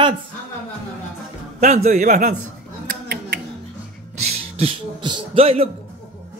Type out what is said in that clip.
Dance. Dance, Zoe, Eva, dance. Zoe, look.